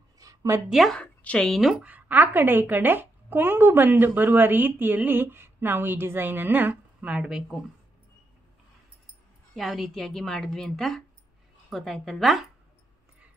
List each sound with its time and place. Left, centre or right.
0.2 s a sound: right
0.7 s a woman's voice: centre
0.9 s a woman's voice: centre
1.5 s a woman's voice: centre
1.8 s a woman's voice: right
7.1 s speech: centre
9.6 s a woman's voice: centre